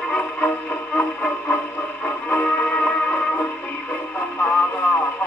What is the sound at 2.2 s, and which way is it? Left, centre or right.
Music, left.